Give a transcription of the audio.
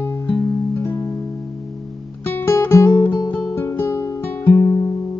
(no speech)